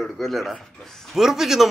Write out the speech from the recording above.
കൊടുക്കും അല്ലേടാ? വെറുപ്പിക്കുന്ന.